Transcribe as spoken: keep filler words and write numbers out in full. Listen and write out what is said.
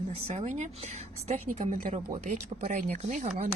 Населення з техніками для роботи. Як і попередня книга, вона.